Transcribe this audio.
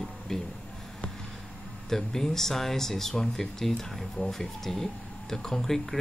Beam. The beam size is 150 times 450. The concrete